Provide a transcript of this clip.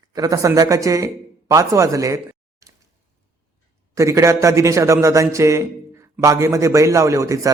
तर आता संध्याकाळचे 5 वाजलेत. तर इकडे आता दिनेश आदमदादांचे बागेमध्ये बैल लावले होते.